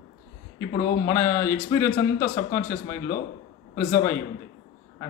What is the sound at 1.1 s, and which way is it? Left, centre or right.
A man's voice, centre.